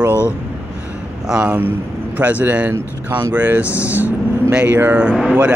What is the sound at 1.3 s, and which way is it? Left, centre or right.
Speech, centre.